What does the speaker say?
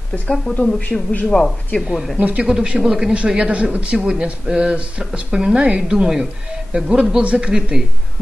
То есть как вот он вообще выживал в те годы? Ну, в те годы вообще было, конечно, я даже вот сегодня вспоминаю и думаю, город был закрытый.